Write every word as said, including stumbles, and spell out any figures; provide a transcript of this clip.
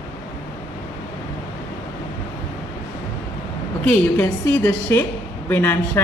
Okay, you can see the shape when I'm shining.